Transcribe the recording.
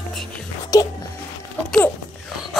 Okay.